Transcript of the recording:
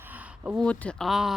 От, а